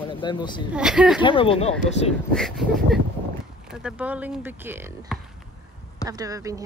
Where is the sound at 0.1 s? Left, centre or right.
Centre.